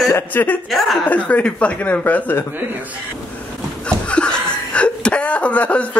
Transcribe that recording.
Catch it? Yeah. That's pretty fucking impressive. Thanks. Damn, that was pretty.